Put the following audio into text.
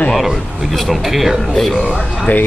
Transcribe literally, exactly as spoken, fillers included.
A lot of it. They just don't care. They, so. they.